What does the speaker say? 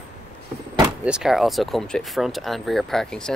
This car also comes with front and rear parking sensors.